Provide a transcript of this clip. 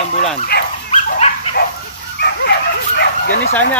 Bulan. Jenisnya.